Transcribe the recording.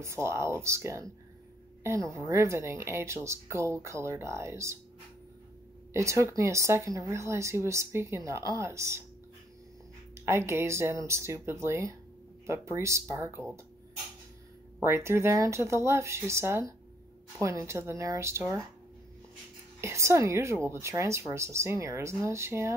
Beautiful olive skin and riveting ageless gold-colored eyes. It took me a second to realize he was speaking to us. I gazed at him stupidly, but Bree sparkled. "Right through there and to the left," she said, pointing to the nearest door. "It's unusual to transfer as a senior, isn't it?" she asked.